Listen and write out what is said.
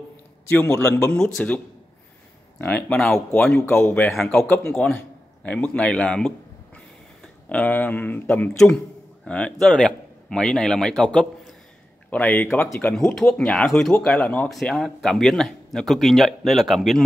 Chưa một lần bấm nút sử dụng. Đấy, bác nào có nhu cầu về hàng cao cấp cũng có này. Đấy, mức này là mức tầm trung. Đấy, rất là đẹp. Máy này là máy cao cấp. Con này các bác chỉ cần hút thuốc, nhả hơi thuốc cái là nó sẽ cảm biến này, nó cực kỳ nhạy. Đây là cảm biến.